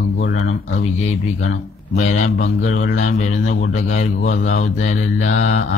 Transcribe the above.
പങ്കുകൊള്ളണം, അത് വിജയിപ്പിക്കണം. വരാൻ പങ്കുകൊള്ളാൻ വരുന്ന കൂട്ടക്കാർക്കും അല്ലാഹു തആല എല്ലാ